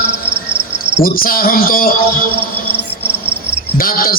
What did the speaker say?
ఉత్సాహంతో డాక్టర్.